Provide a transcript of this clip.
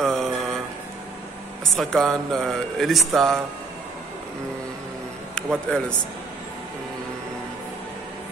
Astrakhan, Elista, what else?